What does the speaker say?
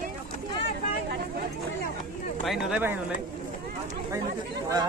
बायनोलाय बायनोलाय।